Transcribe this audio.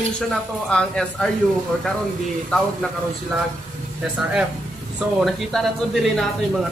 Mention na to ang SRU or karon gitawag na karon sila SRF. So nakita na to diri nato yung mga